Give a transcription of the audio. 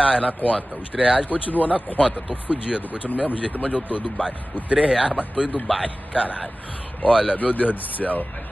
Na conta. Os R$ 3 continuam na conta. Tô fudido. Continuo do mesmo jeito, onde eu tô, Dubai. O R$ 3, mas tô em Dubai. Caralho. Olha, meu Deus do céu.